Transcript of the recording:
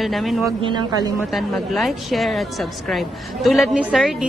Namin, huwag niyo nang kalimutan mag-like, share at subscribe. Tulad ni Sir.